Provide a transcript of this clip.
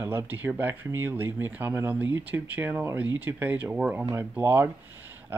I'd love to hear back from you. Leave me a comment on the YouTube channel or the YouTube page or on my blog.